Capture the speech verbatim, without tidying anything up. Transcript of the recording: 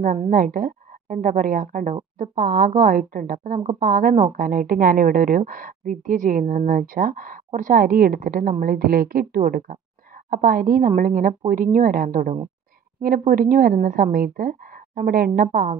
നന്നായിട്ട് എന്താ പറയുക, കണ്ടോ, ഇത് പാകമായിട്ടുണ്ട്. അപ്പോൾ നമുക്ക് പാകം നോക്കാനായിട്ട് ഞാനിവിടെ ഒരു വിദ്യ ചെയ്യുന്നതെന്ന് വെച്ചാൽ കുറച്ച് അരി എടുത്തിട്ട് നമ്മളിതിലേക്ക് ഇട്ട് കൊടുക്കാം. അപ്പോൾ അരി നമ്മളിങ്ങനെ പൊരിഞ്ഞു വരാൻ തുടങ്ങും. ഇങ്ങനെ പൊരിഞ്ഞു വരുന്ന സമയത്ത് നമ്മുടെ എണ്ണ പാകം.